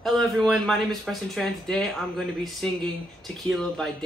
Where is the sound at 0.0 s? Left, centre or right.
Centre.